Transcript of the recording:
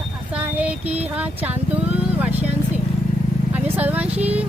असं आहे की हा चांदूर वासियांशी आणि सर्वांशी.